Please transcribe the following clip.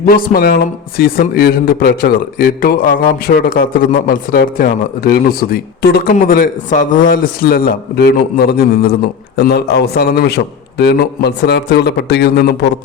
Big boss Malayalam season 7-ന്റെ പ്രേക്ഷകർ ഏറ്റവും ആകാംക്ഷയോടെ കാത്തിരുന്ന മത്സരാർത്ഥിയാണ് രേണു സുധി. തുടക്കം മുതലേ സാധ്യതാ ലിസ്റ്റിലെല്ലാം രേണു നിറഞ്ഞു നിന്നിരുന്നു. എന്നാൽ അവസാന നിമിഷം രേണു മത്സരാർത്ഥികളുടെ പട്ടികയിൽ നിന്നും പുറത്തു.